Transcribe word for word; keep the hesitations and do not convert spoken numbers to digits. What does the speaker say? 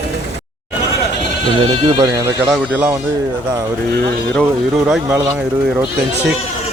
இங்கே நிற்கிது பாருங்கள். இந்த கிடா குட்டியெல்லாம் வந்து அதான் ஒரு இருபது இருபது ரூபாய்க்கு மேலே தாங்க, இருபது இருபத்தஞ்சி.